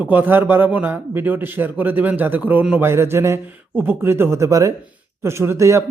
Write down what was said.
তো কথা আর বাড়াবো না, ভিডিওটি শেয়ার করে দিবেন যাতে করে অন্য ভাইরা জেনে উপকৃত হতে পারে। তো শুরুতেই।